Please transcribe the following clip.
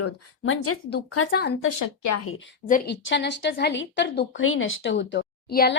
म्हणजेच दुःखाचा अंत शक्य आहे. जर इच्छा नष्ट झाली तर दुःखही नष्ट होतं. याला.